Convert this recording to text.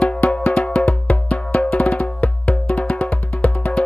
(no speech)